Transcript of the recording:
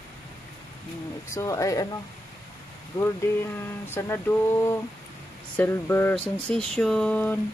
So ay ano, Golden Xanadu, Silver Sensation.